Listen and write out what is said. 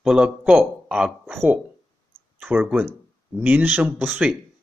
不了高阿阔，图尔滚，民生不遂。